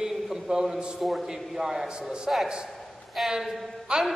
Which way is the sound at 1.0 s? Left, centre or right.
Centre.